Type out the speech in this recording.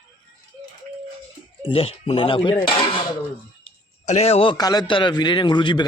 લે, મને નાખો. અલે ઓ કાલે જ તારા વિરેને ગુરુજી ભેગા.